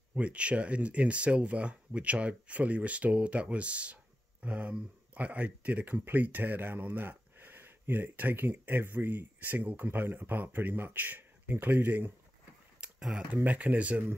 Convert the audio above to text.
which in silver, which I fully restored. That was I did a complete teardown on that, you know, taking every single component apart pretty much, including the mechanism.